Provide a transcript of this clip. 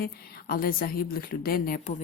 Але загиблих людей не повідомляють.